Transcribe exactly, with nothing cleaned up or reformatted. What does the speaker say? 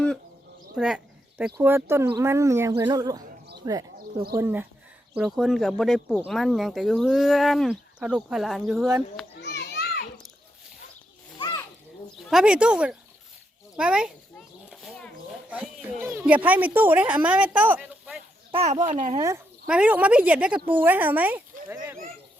แหละไปคั่วต้นมันมันหยังเพื่อนเนาะลูกแหละผู้คนนะผู้คนก็บ่ได้ปลูกมันหยังก็อยู่เฮือนพาลูกพาหลานอยู่เฮือน พาพี่ตู้ มาไหม อย่าไพ่ไม่ตู้ได้หามาแม่โต๊ะ ป้าบ่นะฮะมาพี่ลูกมาพี่เหยียบได้กระปูได้หาไหม